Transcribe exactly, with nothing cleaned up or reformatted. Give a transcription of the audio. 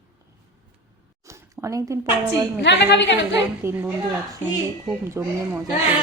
অনেকদিন পর আবার মেটেলি এলাম, তিন বন্ধু একসঙ্গে খুব জমিয়ে মজা।